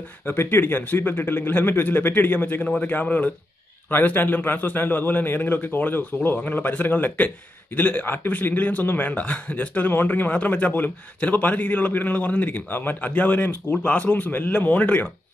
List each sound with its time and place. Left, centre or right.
0.2 s a man's voice: left